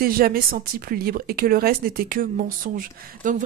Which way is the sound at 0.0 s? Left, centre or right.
Right.